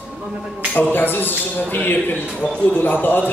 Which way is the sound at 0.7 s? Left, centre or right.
Left.